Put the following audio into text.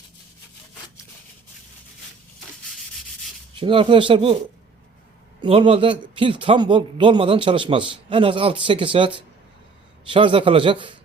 Şimdi arkadaşlar bu normalde pil tam dolmadan çalışmaz. En az 6-8 saat şarjda kalacak.